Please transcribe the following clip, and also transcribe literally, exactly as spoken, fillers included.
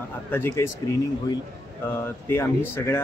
आत्ता जे काही स्क्रीनिंग होईल अ, ते आम्ही सगळ्या.